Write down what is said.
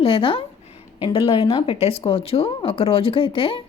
లేదా ఎండలో అయినా పెట్టేసుకోవచ్చు. ఒక రోజుకైతే.